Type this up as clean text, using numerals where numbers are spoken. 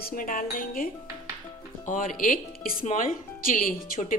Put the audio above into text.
इसमें डाल देंगे और एक स्मॉल चिली, छोटे।